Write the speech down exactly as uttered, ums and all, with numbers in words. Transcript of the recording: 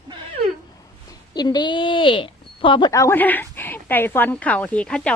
อินดี้พอเพิ่นเอานะไก่ฟอนเข่าที่เข้าเจ้า